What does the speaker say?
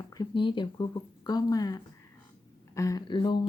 คลิปนี้เดี๋ยวครูก็มา ลง